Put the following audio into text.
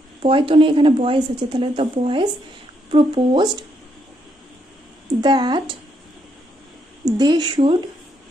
বয় তো নেই এখানে, বয়েজ আছে, তাহলে the boys proposed that they should.